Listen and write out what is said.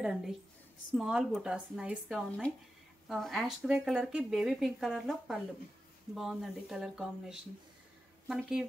అండి. స్మాల్ బుటాస్ నైస్గా ఉన్నాయి. యాష్ గ్రే కలర్కి బేబీ పింక్ కలర్లో పళ్ళు బాగుందండి కలర్ కాంబినేషన్. మనకి.